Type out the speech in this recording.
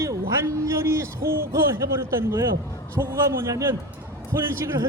완전히 소거해버렸다는 거예요. 소거가 뭐냐면 포렌식을 할